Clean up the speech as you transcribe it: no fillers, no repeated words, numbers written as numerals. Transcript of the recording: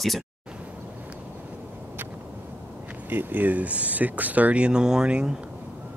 See you soon. It is 6:30 in the morning.